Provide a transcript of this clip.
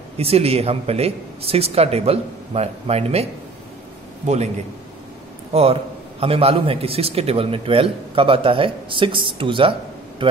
इसीलिए हम पहले 6 का टेबल माइंड में बोलेंगे। और हमें मालूम है कि 6 के टेबल में 12 कब आता है, 6 2 ज़ा 12।